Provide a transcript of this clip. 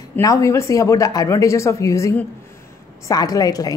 Now we will see about the advantages of using satellite line.